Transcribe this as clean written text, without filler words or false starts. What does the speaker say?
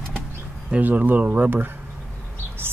There's our little rubber.